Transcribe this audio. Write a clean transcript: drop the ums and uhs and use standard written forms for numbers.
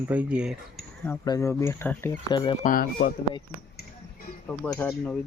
ભાઈ આપણે જો બેઠા ટ્રેક્ટરે પાંચ પગ રાખી. તો બસ આજનો.